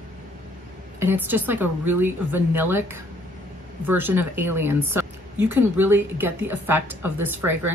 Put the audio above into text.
And it's just like a really vanillic version of Alien. So you can really get the effect of this fragrance.